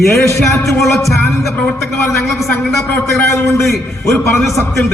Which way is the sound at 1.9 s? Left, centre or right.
Left.